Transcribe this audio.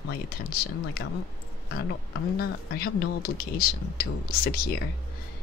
My attention. Like I have no obligation to sit here.